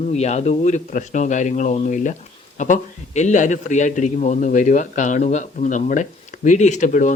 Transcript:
യാതൊരു പ്രശ്നമോ കാര്യങ്ങളോ ഒന്നുമില്ല. അപ്പം എല്ലാവരും ഫ്രീ ആയിട്ടിരിക്കുമ്പോൾ ഒന്ന് വരിക, കാണുക. അപ്പം നമ്മുടെ വീഡിയോ ഇഷ്ടപ്പെടുക.